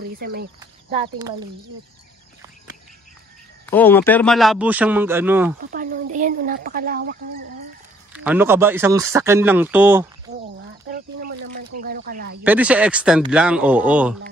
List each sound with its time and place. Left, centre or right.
0.2 s speech: right
3.6 s a man's voice: centre
5.6 s speech: right
8.1 s a man's voice: centre
10.3 s a sound: right
11.8 s speech: right
12.4 s a man's voice: centre